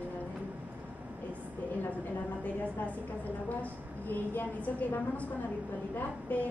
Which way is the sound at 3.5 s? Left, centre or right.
Left.